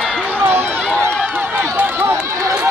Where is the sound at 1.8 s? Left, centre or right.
Right.